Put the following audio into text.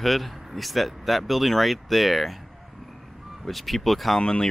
You see that building right there, which people commonly